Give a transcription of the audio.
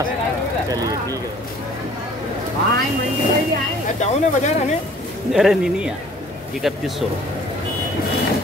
चलिए ठीक है। जाओ ना बाजार आने। अरे नहीं नहीं यार, 3100 रुपये।